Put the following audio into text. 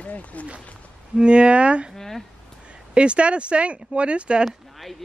Yeah. Is that a seng? What is that?